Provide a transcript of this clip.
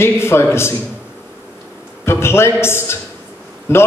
Keep focusing. Perplexed, not